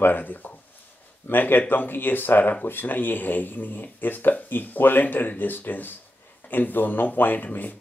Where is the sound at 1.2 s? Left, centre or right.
Left.